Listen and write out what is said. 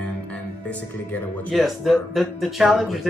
And basically get what you Yes, the challenge.